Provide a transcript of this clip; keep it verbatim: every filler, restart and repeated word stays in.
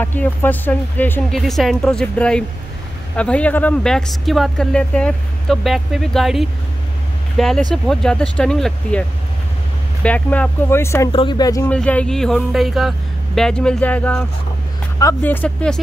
बाकी first generation की थी Santro zip drive. अब भाई अगर हम बैक्स की बात कर लेते हैं तो बैक पे भी गाड़ी पहले से बहुत ज़्यादा स्टनिंग लगती है। बैक में आपको वही सेंट्रो की बैजिंग मिल जाएगी, होंडई का बैज मिल जाएगा। आप देख सकते हैं।